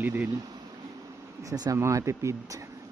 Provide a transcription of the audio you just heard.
Lidl. Isa sa mga tipid.